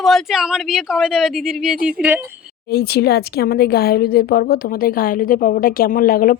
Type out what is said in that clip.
বলছে আমার বিয়ে কবে দেবে, দিদির বিয়ে দিদি রে। এই ছিল আজকে আমাদের গায়ে হলুদের পর্ব। তোমাদের গায়ে হলুদের পর্বটা কেমন লাগলো?